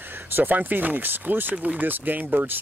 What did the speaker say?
So if I'm feeding exclusively this game bird